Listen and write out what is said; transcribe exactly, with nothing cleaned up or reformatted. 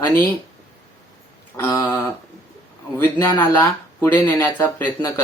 आणि अ, विज्ञानाला पुढे नेण्याचा प्रयत्न.